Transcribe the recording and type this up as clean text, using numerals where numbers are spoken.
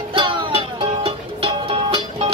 (no speech)